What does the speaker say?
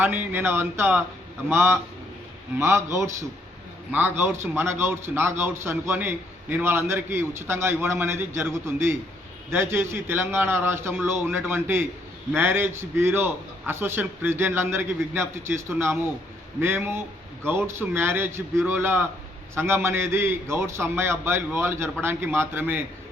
కానీ నేను అవంతా మా గౌడ్స్, మన గౌడ్స్, నా గౌడ్స్ అనుకొని నేను వాళ్ళందరికీ ఉచితంగా ఇవ్వడం అనేది జరుగుతుంది. దయచేసి తెలంగాణ రాష్ట్రంలో ఉన్నటువంటి marriage bureau association ప్రెసిడెంట్లందరికీ విజ్ఞప్తి చేస్తున్నాము. మేము గౌడ్స్ మ్యారేజ్ బ్యూరోల సంఘం అనేది గౌడ్స్ అమ్మాయి అబ్బాయిలు వివాహాలు జరపడానికి మాత్రమే.